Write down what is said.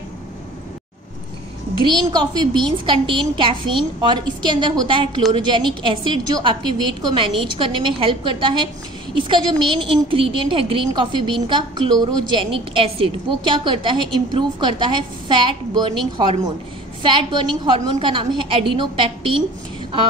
Green coffee beans contain caffeine और इसके अंदर होता है क्लोरोजेनिक एसिड जो आपके वेट को मैनेज करने में हेल्प करता है। इसका जो मेन इंग्रेडिएंट है green coffee been का क्लोरोजेनिक एसिड, वो क्या करता है, इंप्रूव करता है fat burning hormone. Fat burning hormone का नाम है एडिनोपेक्टिन।